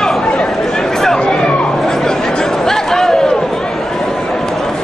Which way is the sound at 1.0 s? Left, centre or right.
Centre.